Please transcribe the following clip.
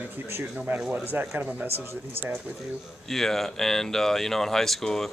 You keep shooting no matter what. Is that kind of a message that he's had with you? Yeah, and in high school,